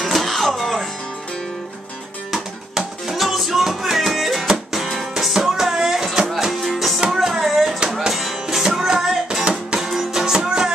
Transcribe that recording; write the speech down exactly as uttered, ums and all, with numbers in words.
Lord, you know it's gonna be. It's alright. It's alright. It's alright. It's alright. It's alright. It's alright.